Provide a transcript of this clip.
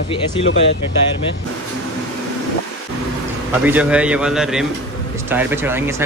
काफ़ी ऐसी लुक आ जाती है टायर में। अभी जो है ये वाला रिम इस टायर पे चढ़ाएंगे।